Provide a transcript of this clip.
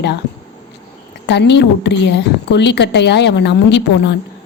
தண்ணீர் ஊற்றிய கொல்லிக்கட்டையாய் அவன் அமுங்கிப் போனான்.